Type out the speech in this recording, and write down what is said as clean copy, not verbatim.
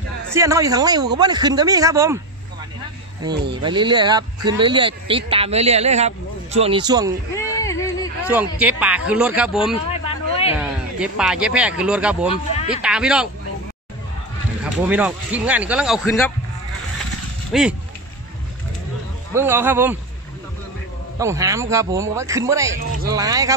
เซียนเฮาอยู่ทางในก็บ่ได้ขึ้นก็มีครับผม นี่ไปเรื่อยๆครับ ขึ้นไปเรื่อย ติดตามไปเรื่อยเลยครับ ช่วงนี้ช่วงเก็บปลาขึ้นรถครับผม เก็บปลาเก็บแพขึ้นรถครับผม ติดตามพี่น้อง ครับผมพี่น้อง ทีมงานนี่กำลังเอาขึ้นครับ นี่ เบิ่งเอาครับผม ต้องหามครับผม ว่าขึ้นบ่ได้ หลายครับ